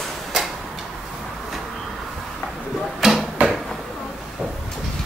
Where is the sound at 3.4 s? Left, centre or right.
Right.